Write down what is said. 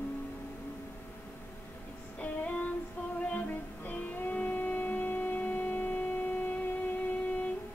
It stands for everything.